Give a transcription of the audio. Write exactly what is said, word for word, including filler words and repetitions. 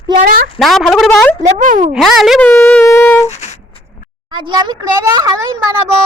পেয়ারা। না, ভালো করে বল। লেবু। হ্যাঁ, লেবু। আজকে আমি ক্লে দিয়ে হ্যালোইন বানাবো।